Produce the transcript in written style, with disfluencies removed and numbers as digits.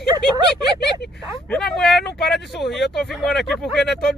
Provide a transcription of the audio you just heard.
Minha mulher não para de sorrir. Eu tô filmando aqui porque não é todo